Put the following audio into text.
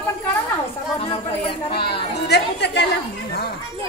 अपन करा ना हो सब, अपन अपन करा। दूधे पुते कैला।